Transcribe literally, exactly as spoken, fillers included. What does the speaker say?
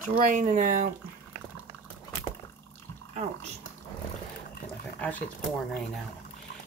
It's raining out. Ouch. Actually, it's pouring rain out.